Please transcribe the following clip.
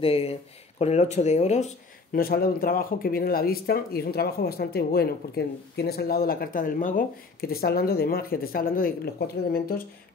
Con el 8 de oros nos habla de un trabajo que viene a la vista y es un trabajo bastante bueno porque tienes al lado la carta del mago que te está hablando de magia, te está hablando de los cuatro elementos.